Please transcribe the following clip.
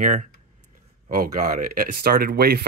Here. Oh God, it started way